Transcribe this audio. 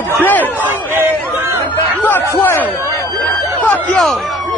Bitch! Fuck 12! Fuck y'all!